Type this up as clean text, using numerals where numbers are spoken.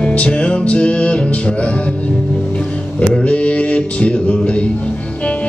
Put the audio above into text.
Tempted and tried, early till late.